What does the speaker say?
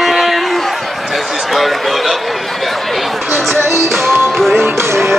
As this garden build up, we've got 8. The table breaking.